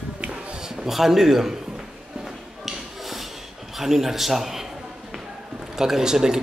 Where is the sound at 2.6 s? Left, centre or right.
Centre.